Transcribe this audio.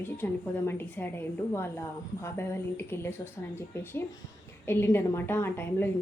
చనిపోదామని decide అయ్యిండు. వాళ్ళ బాబాయ్ వాళ్ళ ఇంటికి వెళ్ళేసి వస్తానని చెప్పేసి వెళ్ళిండు అనమాట. ఆ టైంలో.